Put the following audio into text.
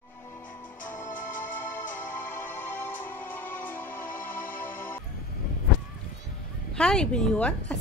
Hi everyone,